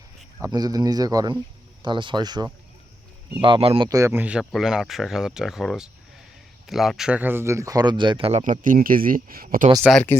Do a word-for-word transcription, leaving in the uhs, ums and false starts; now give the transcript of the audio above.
আপনি যদি নিজে করেন তাহলে ছয়শো, বা আমার মতোই আপনি হিসাব করলেন আটশো এক হাজার টাকা খরচ। তাহলে আটশো এক হাজার যদি খরচ যায় তাহলে আপনার তিন কেজি অথবা চার কেজি।